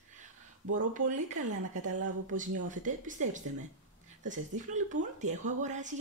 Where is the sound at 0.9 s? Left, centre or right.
Right.